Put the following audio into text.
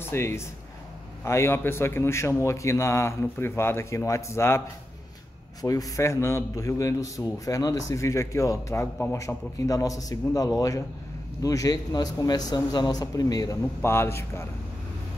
Vocês. Aí uma pessoa que nos chamou aqui no privado, aqui no WhatsApp, foi o Fernando, do Rio Grande do Sul. Fernando, esse vídeo aqui, ó, trago para mostrar um pouquinho da nossa segunda loja, do jeito que nós começamos a nossa primeira, no pallet, cara.